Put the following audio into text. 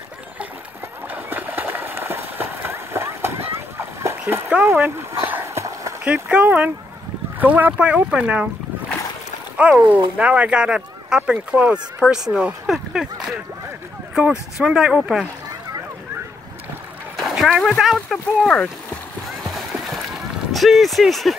Keep going. Keep going. Go out by Opa now. Oh, now I got it up and close, personal. Go swim by Opa. Try without the board. Jeez.